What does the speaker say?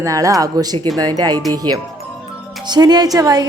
ആഘോഷിക്കുന്നതിന്റെ ഐതിഹ്യം. ശനിയാഴ്ച.